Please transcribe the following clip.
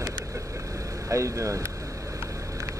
How you doing?